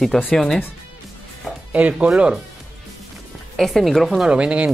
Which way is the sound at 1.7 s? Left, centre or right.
Right.